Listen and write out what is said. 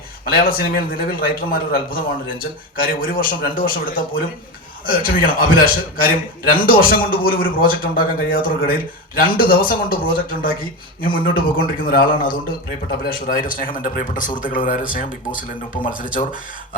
മലയാള സിനിമയിൽ നിലവിൽ റൈറ്റർമാരൊരു അത്ഭുതമാണ് രഞ്ജൻ. കാര്യം ഒരു വർഷം 2 വർഷം എടുത്താൽ പോലും, ക്ഷമിക്കണം അഭിലാഷ്, കാര്യം 2 വർഷം കൊണ്ട് പോലും ഒരു പ്രോജക്റ്റ് ഉണ്ടാക്കാൻ കഴിയാത്തവർക്കിടയിൽ 2 ദിവസം കൊണ്ട് പ്രോജക്റ്റ് ഉണ്ടാക്കി ഞാൻ മുന്നോട്ട് പോയിക്കൊണ്ടിരിക്കുന്ന ഒരാളാണ്. അതുകൊണ്ട് പ്രിയപ്പെട്ട അഭിലാഷ് ഒരായിരം സ്നേഹം, എന്റെ പ്രിയപ്പെട്ട സുഹൃത്തുക്കൾ ഒരായിരം സ്നേഹം, ബിഗ് ബോസിൽ എന്റെ ഒപ്പം മത്സരിച്ചവർ.